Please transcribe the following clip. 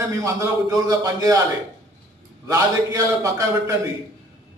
మేము అందరం ఉద్యోగులుగా పనిచేయాలి. రాజకీయాలు పక్కన పెట్టండి.